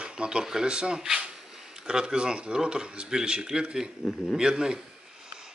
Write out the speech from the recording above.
Мотор колеса, короткозамкнутый ротор с беличьей клеткой, медной.